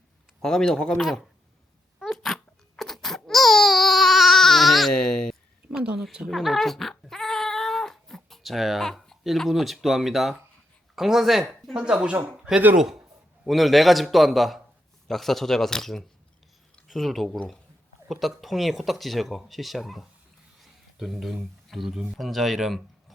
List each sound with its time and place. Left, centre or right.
0.4 s speech: centre
1.0 s speech: centre
2.0 s a sound: centre
5.0 s a sound: centre
6.0 s a woman's voice: centre
6.2 s cat: centre
9.4 s speech: centre
11.7 s speech: centre
12.7 s speech: centre
20.6 s a sound: centre
21.7 s speech: centre